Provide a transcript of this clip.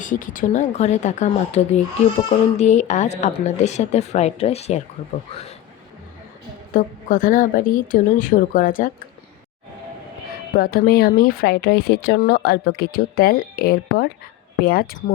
বেশি কিছু না, ঘরে থাকা মাত্র দু একটি উপকরণ দিয়েই আজ আপনাদের সাথে fried rice share করব। তো কথা না বাড়িয়ে চলুন শুরু করা যাক। প্রথমে আমি ফ্রাইড রাইসের জন্য অল্প কিছু তেল, এরপর পেঁয়াজ।